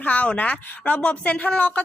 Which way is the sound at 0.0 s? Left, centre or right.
Left.